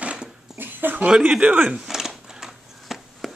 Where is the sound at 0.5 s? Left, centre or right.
Right.